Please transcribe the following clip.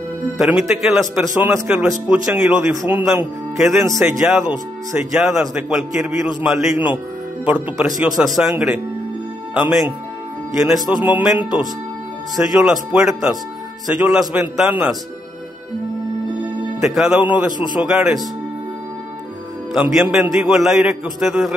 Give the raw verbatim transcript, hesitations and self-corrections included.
Permite que las personas que lo escuchen y lo difundan queden sellados, selladas de cualquier virus maligno por tu preciosa sangre. Amén. Y en estos momentos sello las puertas, sello las ventanas de cada uno de sus hogares. También bendigo el aire que ustedes